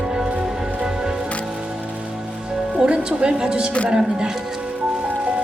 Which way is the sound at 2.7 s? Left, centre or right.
Right.